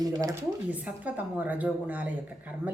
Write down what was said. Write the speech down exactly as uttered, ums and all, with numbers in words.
వరకు ఈ సత్వతమో రజోగుణాల యొక్క కర్మలు.